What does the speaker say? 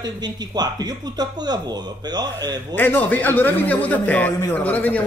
Il 24. Io purtroppo lavoro, però voi No, allora veniamo da te. Allora veniamo.